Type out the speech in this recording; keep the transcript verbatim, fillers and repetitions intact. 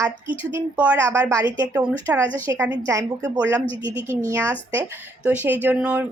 আর কিছুদিন পর আবার বাড়িতে একটা অনুষ্ঠান আছে, সেখানে জামাইবাবুকে বললাম যে দিদিকে নিয়ে আসতে, তো সেই জন্য।